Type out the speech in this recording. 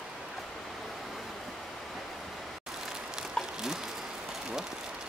What?